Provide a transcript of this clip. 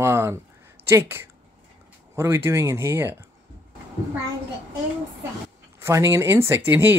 One. Jake, what are we doing in here? Find the insect. Finding an insect in here.